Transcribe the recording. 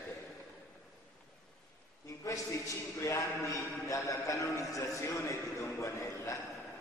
In questi 5 anni dalla canonizzazione di Don Guanella,